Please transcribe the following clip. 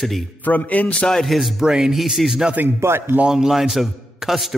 From inside his brain, he sees nothing but long lines of customers.